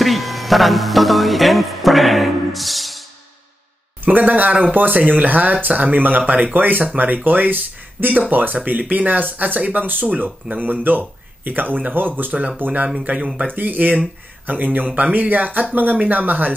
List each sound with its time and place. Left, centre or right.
0.0 s music: centre
4.0 s speech: right
9.6 s speech: right
12.3 s speech: right
12.5 s speech: right
13.0 s speech: right